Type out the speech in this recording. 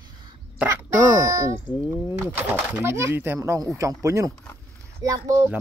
Tractor អូហូខប់សេរីតែម្ដងអូចង់ពេញនោះ Lambo.